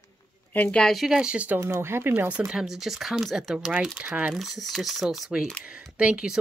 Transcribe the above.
And guys, you guys just don't know. Happy Mail, sometimes it just comes at the right time. This is just so sweet. Thank you. So.